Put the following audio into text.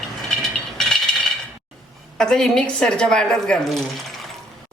आता ही मिक्सरच्या भांड्यात घालू.